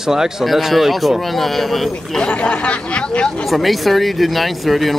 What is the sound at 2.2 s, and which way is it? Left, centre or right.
Speech, left.